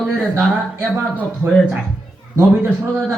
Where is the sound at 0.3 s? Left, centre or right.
Right.